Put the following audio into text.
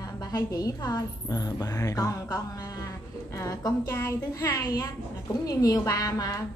Bà hai chỉ thôi. À, bà hai. Còn con trai thứ hai á, cũng như nhiều bà mà.